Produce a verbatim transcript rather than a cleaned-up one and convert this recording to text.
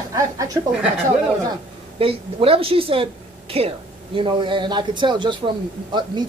I, I trip over my tongue all the time. They whatever she said, care. You know, and I could tell just from uh, me.